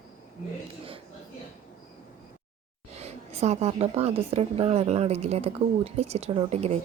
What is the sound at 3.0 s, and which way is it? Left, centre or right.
A woman's voice, right.